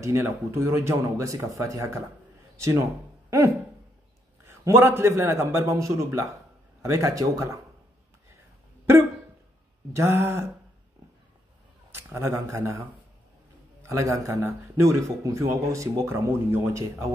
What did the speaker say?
Diinɛ la k'u to yɔrɔ janw na, u ka se ka Fatiha kalan. Sinon n bɔra tile 2 na ka n balimamuso dɔ bila, a bɛ ka cɛw kalan pewu. Ja Ala k'an kana, Ala k'an kana. Ne y'o de fɔ kunfinw, aw k'aw sen bɔ karamɔgɔw ni ɲɔgɔn cɛ aw.